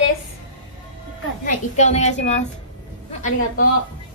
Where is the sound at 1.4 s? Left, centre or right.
Left.